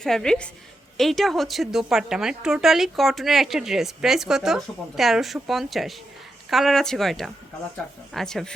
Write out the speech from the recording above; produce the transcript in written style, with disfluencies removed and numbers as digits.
Fabrics. এইটা হচ্ছে দোপাট্টা, মানে টোটালি কটনের একটা ড্রেস। প্রাইস কত? 1350। কালার আছে কয়টা? কালার চারটা। আচ্ছা।